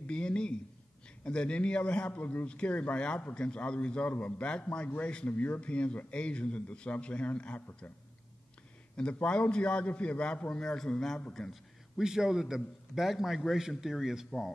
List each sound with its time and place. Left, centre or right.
0.0 s a man's voice: centre
8.9 s a man's voice: centre
12.0 s a man's voice: centre